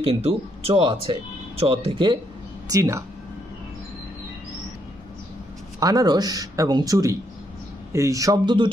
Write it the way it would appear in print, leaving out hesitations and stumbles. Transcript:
কিন্তু চ আছে, চ থেকে চীনা। আনারস এবং চুরি এই শব্দ দুটি।